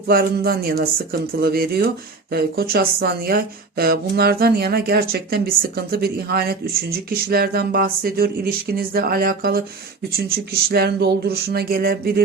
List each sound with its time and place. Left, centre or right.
0.1 s speech: right